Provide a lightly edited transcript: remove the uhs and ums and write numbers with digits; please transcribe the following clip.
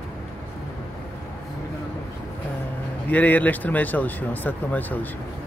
Bir yere yerleştirmeye çalışıyor, saklamaya çalışıyor.